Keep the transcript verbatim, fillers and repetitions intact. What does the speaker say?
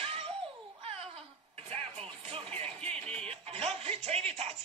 Țeapă un stup e ghini. N-am nicio invitație.